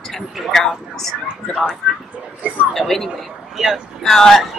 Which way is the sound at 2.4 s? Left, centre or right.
Right.